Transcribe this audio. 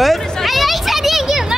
What? I didn't get